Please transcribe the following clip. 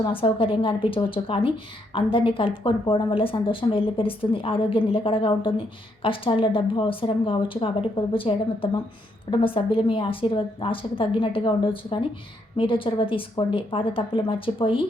అసౌకర్యంగా అనిపించవచ్చు, కానీ అందరినీ కలుపుకొని పోవడం వల్ల సంతోషం వెల్లివిరుస్తుంది. ఆరోగ్యం నిలకడగా ఉంటుంది. కష్టాల్లో డబ్బు అవసరం కావచ్చు, కాబట్టి పొదుపు చేయడం ఉత్తమం. కుటుంబ సభ్యులు మీ ఆశకు తగ్గినట్టుగా ఉండవచ్చు, కానీ మీరు చొరవ తీసుకోండి. పాత తప్పులు మర్చిపోయి.